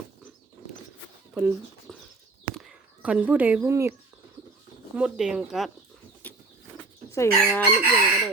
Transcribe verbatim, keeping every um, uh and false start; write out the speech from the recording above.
เพิ่น คันผู้ใดบ่มี มดแดงกัด ใส่หัวนกเอี้ยงก็ได้.